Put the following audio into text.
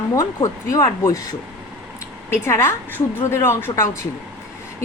ব্রাহ্মণ, ক্ষত্রিয় আর বৈশ্য। এছাড়া শূদ্রদেরও অংশটাও ছিল।